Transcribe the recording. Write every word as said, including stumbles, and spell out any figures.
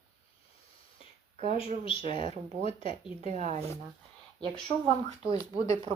Кажу вже, робота ідеальна. Якщо вам хтось буде